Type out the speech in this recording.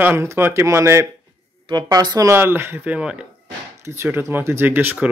আমি তোমাকে মানে তোমার পার্সোনাল লাইফে কিছু একটা তোমাকে জিজ্ঞেস করবো।